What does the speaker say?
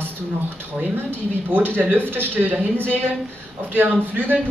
Hast du noch Träume, die wie Boote der Lüfte still dahinsegeln, auf deren Flügeln